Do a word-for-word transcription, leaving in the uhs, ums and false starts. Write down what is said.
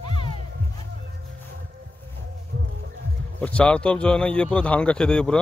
और चारों तरफ जो है ना ये पूरा धान का खेत है ये पूरा।